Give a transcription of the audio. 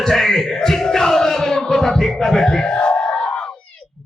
চিৎকার করে বলুন, কথা ঠিক না বেঠিক?